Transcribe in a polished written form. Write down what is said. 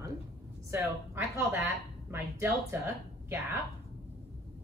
So I call that my delta gap.